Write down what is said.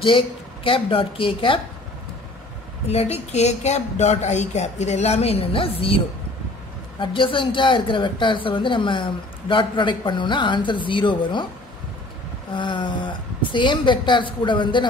J cap dot k cap இல்லாட்டி k cap dot i cap, இது எல்லாமே என்னென்னா ஜீரோ. அட்ஜசண்ட்டாக இருக்கிற வெக்டார்ஸை வந்து நம்ம டாட் ப்ராடக்ட் பண்ணோம்னா ஆன்சர் ஜீரோ வரும். சேம் வெக்டார்ஸ் கூட வந்து.